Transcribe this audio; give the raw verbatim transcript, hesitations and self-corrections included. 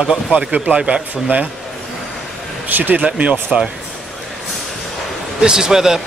I got quite a good blowback from there. She did let me off though. This is where the